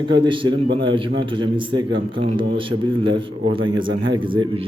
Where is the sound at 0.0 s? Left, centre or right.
Centre.